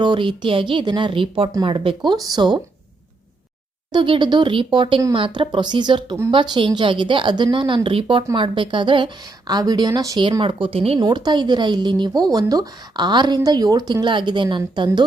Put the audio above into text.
ರೀತಿಯಾಗಿ ಇದನ್ನು ರೀಪಾಟ್ ಮಾಡಬೇಕು. ಸೊ ಒಂದು ಗಿಡದ್ದು ರೀಪಾಟಿಂಗ್ ಮಾತ್ರ ಪ್ರೊಸೀಜರ್ ತುಂಬ ಚೇಂಜ್ ಆಗಿದೆ. ಅದನ್ನು ನಾನು ರೀಪಾಟ್ ಮಾಡಬೇಕಾದ್ರೆ ಆ ವಿಡಿಯೋನ ಶೇರ್ ಮಾಡ್ಕೋತೀನಿ. ನೋಡ್ತಾ ಇದ್ದೀರಾ ಇಲ್ಲಿ ನೀವು, ಒಂದು 6ರಿಂದ 7 ತಿಂಗಳಾಗಿದೆ ನಾನು ತಂದು.